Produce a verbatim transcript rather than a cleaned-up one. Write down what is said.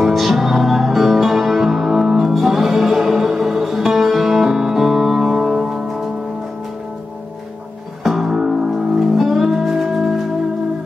Child.